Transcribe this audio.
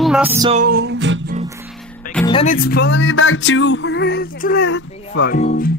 My soul, and it's pulling me back to earth to let. Fuck.